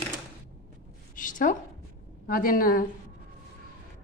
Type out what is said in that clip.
شفتوا؟ غادي.